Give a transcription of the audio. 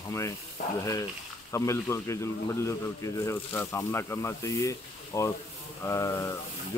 हमें जो है सब मिलकर के जो है उसका सामना करना चाहिए और।